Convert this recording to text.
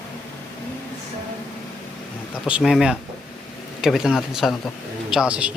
Ayan, tapos maya maya, kabitan natin sa ano to, chassis niya.